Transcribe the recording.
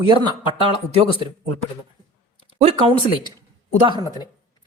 ഉയർന്ന പട്ടാള ഉദ്യോഗസ്ഥരും ഉൾപ്പെടുന്നു. ഒരു കൗൺസിലേറ്റ്, ഉദാഹരണത്തിന്.